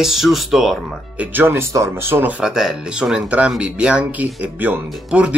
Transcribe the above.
E Sue Storm e Johnny Storm sono fratelli, sono entrambi bianchi e biondi. Pur di